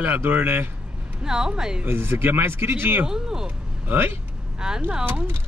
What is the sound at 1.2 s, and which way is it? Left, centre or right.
Speech, centre.